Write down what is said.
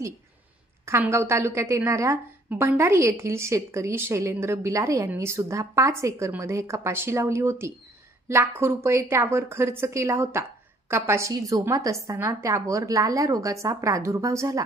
खामगाव तालुक्यात येणाऱ्या भंडारी येथील शेतकरी शैलेंद्र बिलारे यांनी सुद्धा 5 एकरमध्ये कपाशी लावली होती. लाखो रुपये त्यावर खर्च केला होता. कपाशी जोमात असताना त्यावर लाल्या रोगाचा प्रादुर्भाव झाला.